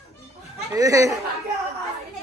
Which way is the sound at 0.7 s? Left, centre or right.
Centre.